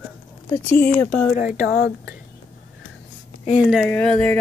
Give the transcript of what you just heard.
Let's see about our dog and our other